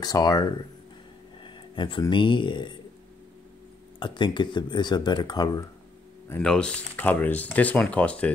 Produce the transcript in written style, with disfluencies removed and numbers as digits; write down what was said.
And for me, I think it's a better cover. And those covers, this one costed